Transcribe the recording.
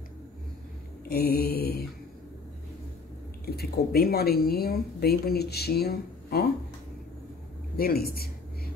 Ele ficou bem moreninho, bem bonitinho, ó. Delícia.